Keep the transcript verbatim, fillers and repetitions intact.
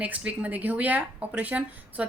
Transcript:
Next वीकमध्ये घेऊया operation. So.